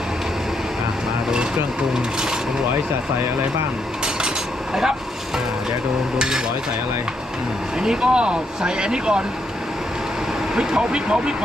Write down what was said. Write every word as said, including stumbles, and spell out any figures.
อ่ะมาดูเครื่องปรุงลุงหลอยจะใส่อะไรบ้าง นะครับ อ่าเดี๋ยวดูดูลุงหลอยใส่อะไรอืม อันนี้ก็ใส่อันนี้ก่อน พริกเผาพริกเผาพริกเผา